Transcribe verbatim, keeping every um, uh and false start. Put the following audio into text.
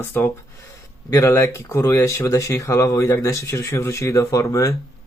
Stop. Biorę leki, kuruję się, będę się inhalował i jak najszybciej, żebyśmy wrócili do formy.